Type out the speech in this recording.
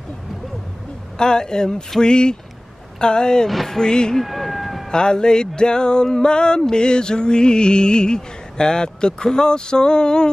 I am free, I am free. I lay down my misery at the cross on.